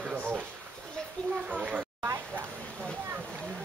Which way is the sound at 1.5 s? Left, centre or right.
Right.